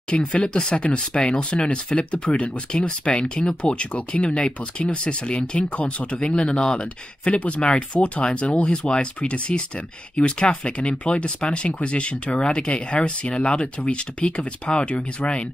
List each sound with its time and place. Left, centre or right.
0.1 s speech: left
8.6 s speech: centre